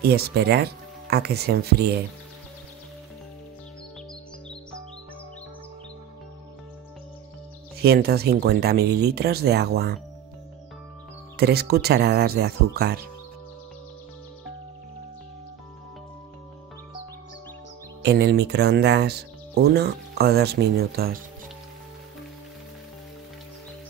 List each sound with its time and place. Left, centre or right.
0.0 s speech: right
7.8 s speech: right
11.3 s speech: right
18.0 s speech: right